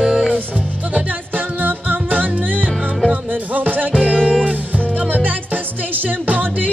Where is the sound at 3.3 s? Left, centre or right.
Right.